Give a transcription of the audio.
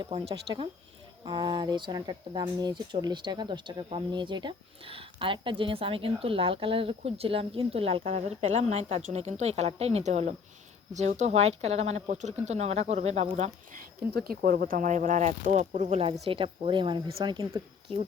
50 টাকা। আর এই সোনাটার দাম নিয়েছে 40 টাকা, 10 টাকা কম নিয়েছে এটা। আর একটা জিনিস আমি কিন্তু লাল কালারের খুঁজছিলাম, কিন্তু লাল কালারের পেলাম নাই, তার জন্য কিন্তু এই কালারটাই নিতে হলো। যেহেতু হোয়াইট কালার মানে প্রচুর কিন্তু নোংরা করবে বাবুরা, কিন্তু কি করবো তোমার এবার। আর এত অপূর্ব লাগছে এটা পরে, মানে ভীষণ কিন্তু কিউট।